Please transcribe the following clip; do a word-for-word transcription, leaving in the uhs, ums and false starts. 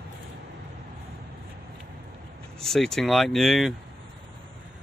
Seating like new.